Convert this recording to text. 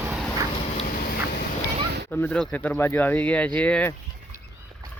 તો મિત્રો, ખેતર બાજુ આવી ગયા છીએ.